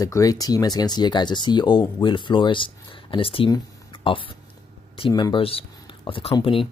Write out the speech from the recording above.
A great team, as you can see here, guys. The CEO, Will Flores, and his team of team members of the company.